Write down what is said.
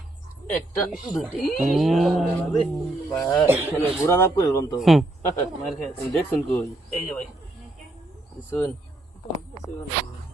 একটা, দুটি। ঘোরা দাপ করে তো। দেখছেন কই? এই যে ভাই। শুন।